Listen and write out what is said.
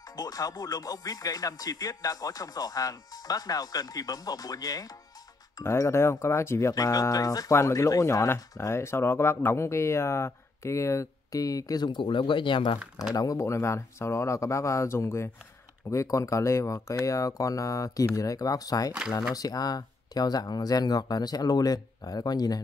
Bộ tháo bu lông ốc vít gãy 5 chi tiết đã có trong giỏ hàng, bác nào cần thì bấm vào mua nhé. Đấy, có thấy không? Các bác chỉ việc là khoan một cái lỗ nhỏ này. Đấy, sau đó các bác đóng cái dụng cụ lấy ốc gãy cho em vào. Đấy, đóng cái bộ này vào này. Sau đó là các bác dùng một cái con cà lê và cái con kìm gì đấy, các bác xoáy là nó sẽ theo dạng gen ngược là nó sẽ lôi lên. Đấy, các bác nhìn này.